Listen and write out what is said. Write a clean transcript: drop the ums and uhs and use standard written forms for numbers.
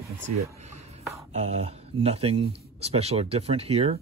You can see it. Nothing special or different here.